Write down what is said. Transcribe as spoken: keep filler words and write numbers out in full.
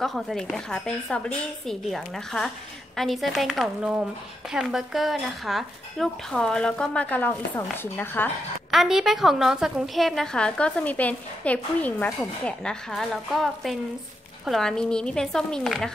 ก็ของสลิกนะคะ เป็นสตรอเบอรี่สีเหลืองนะคะ อันนี้จะเป็นกล่องนมแฮมเบอร์เกอร์นะคะ ลูกท้อแล้วก็มาการองอีก สอง ชิ้นนะคะ อันนี้เป็นของน้องจากกรุงเทพนะคะ ก็จะมีเป็นเด็กผู้หญิงมัดผมแกะนะคะ แล้วก็เป็นผลไม้มินิมีเป็นส้มมินินะคะ